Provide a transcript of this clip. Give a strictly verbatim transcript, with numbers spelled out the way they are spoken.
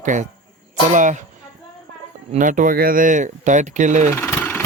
काय चला, नट वगैरे टाईट केले.